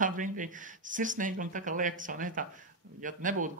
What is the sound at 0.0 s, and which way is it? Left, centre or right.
Speech, right.